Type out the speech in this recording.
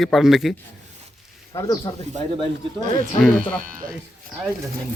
পারেন নাকি? বাইরে বাইরে হচ্ছে তো।